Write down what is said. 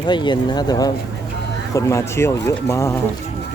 ค่อยเย็นนะฮะแต่ว่า คนมาเที่ยวเยอะมาก